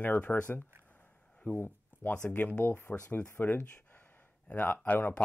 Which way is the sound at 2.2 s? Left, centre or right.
Left.